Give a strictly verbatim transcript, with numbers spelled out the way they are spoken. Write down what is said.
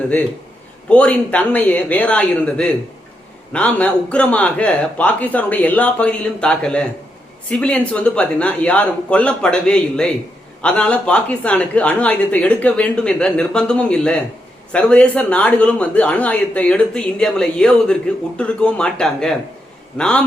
போரின் தன்மையே வேறா இருந்தது. நாம உக்கிரமாக பாகிஸ்தானுடைய எல்லா பகுதியிலும் தாக்கல. சிவிலியன்ஸ் வந்து பாத்தீங்கன்னா யாரும் கொல்லப்படவே இல்லை. அதனால பாகிஸ்தானுக்கு அணு ஆயுதத்தை எடுக்க வேண்டும் என்ற நிர்பந்தமும் இல்லை. சர்வதேச நாடுகளும் வந்து அணு ஆயுதத்தை எடுத்து இந்தியா மேல ஏவுவதற்கு உற்றிருக்கவும் மாட்டாங்க. நாம்.